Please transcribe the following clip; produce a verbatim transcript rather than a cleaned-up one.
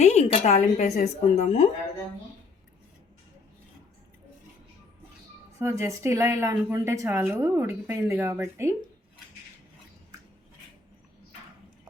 ఇంకా తాలింపు వేసేసుకుందాము. సో జస్ట్ ఇలా ఇలా అనుకుంటే చాలు, ఉడికిపోయింది కాబట్టి.